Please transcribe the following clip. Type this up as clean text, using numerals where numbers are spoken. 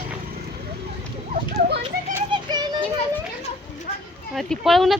ती पळूनच.